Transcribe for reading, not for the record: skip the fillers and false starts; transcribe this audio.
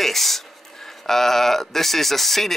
This is a scenic